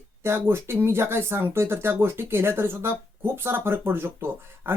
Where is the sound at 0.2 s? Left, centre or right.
Right.